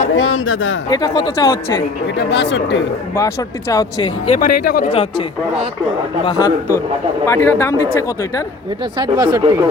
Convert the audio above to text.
কম দাদা। এটা কত চা হচ্ছে? এটা 62। 62 চা হচ্ছে। এবারে এটা কত চা হচ্ছে? 72। পাটিরা দাম দিচ্ছে কত এটার? এটা 60 62।